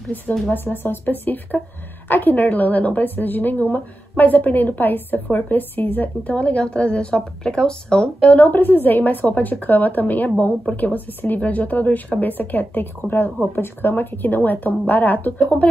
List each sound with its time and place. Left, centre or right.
0.5 s a woman's voice: left